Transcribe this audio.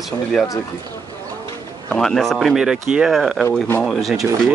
Familiares aqui. Então, nessa primeira aqui é o irmão Gente.